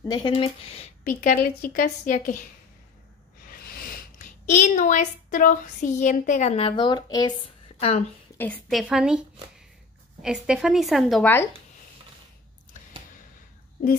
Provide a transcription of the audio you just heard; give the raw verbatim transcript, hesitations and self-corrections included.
Déjenme picarle, chicas, ya que... Y nuestro siguiente ganador es um, Stephanie. Stephanie Sandoval.